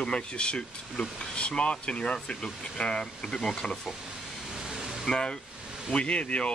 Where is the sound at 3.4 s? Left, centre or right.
Centre.